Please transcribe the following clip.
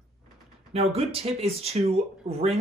Now, a good tip is to ring